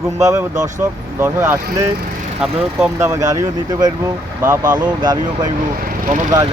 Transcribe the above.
এরকমভাবে দর্শক দর্শক আসলে আপনারা কম দামে গাড়িও নিতে পারবো বা ভালো গাড়িও পাইবো, কোনো।